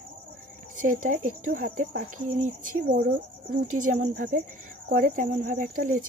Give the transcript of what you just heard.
সেটা একটু হাতে পাকিয়ে নিচ্ছি, বড় রুটি যেমনভাবে করে তেমনভাবে একটা লেচি।